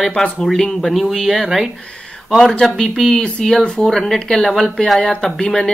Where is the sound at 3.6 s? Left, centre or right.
Left.